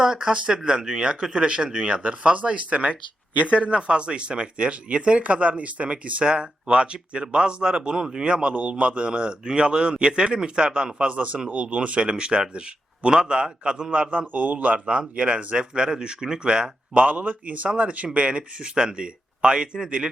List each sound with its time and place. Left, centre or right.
0.0 s speech: centre
11.1 s a man's voice: right
13.9 s a man's voice: right
14.8 s speech: right
16.9 s a man's voice: right